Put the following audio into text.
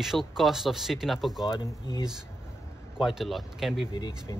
Initial cost of setting up a garden is quite a lot, can be very expensive.